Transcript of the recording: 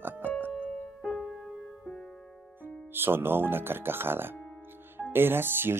Sonó una carcajada. Era Sir.